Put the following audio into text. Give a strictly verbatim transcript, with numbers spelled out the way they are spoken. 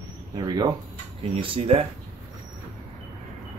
There we go. Can you see that?